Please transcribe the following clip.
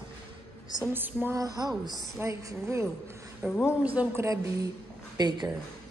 Some small house, like for real. The rooms them could have be bigger.